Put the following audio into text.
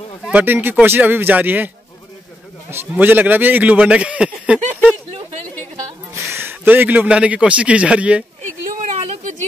But इनकी कोशिश अभी भी जारी है। मुझे लग रहा है अभी इग्लू बनने का तो इग्लू बनाने की कोशिश की जा रही है। इग्लू बना लो कुछ।